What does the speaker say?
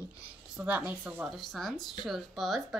So that makes a lot of sense. Shows Buzz, but.